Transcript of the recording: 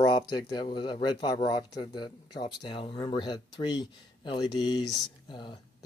Optic that was a red fiber optic that drops down. Remember, it had three LEDs.